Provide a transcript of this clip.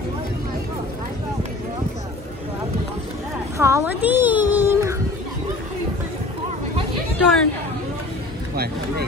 Paula Deen. Darn. What?